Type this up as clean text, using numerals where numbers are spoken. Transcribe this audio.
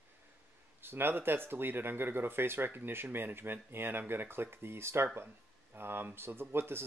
So now that that's deleted, I'm going to go to Face Recognition Management and I'm going to click the Start button. What this